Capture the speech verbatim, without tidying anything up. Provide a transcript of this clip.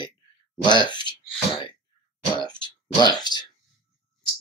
Left, right, left, left.